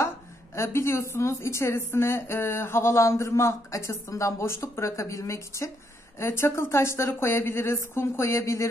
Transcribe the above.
Biliyorsunuz içerisini havalandırmak açısından boşluk bırakabilmek için çakıl taşları koyabiliriz, kum koyabiliriz.